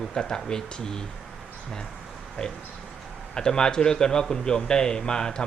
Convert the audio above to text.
กตเวที นะ อาตมาเชื่อเหลือเกินว่าคุณโยมได้มาทำ